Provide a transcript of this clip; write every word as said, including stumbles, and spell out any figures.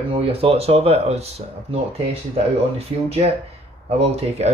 Let me know your thoughts of it, as I've not tested it out on the field yet. I will take it out.